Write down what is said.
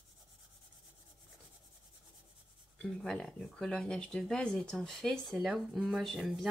Voilà, le coloriage de base étant fait, c'est là où moi j'aime bien.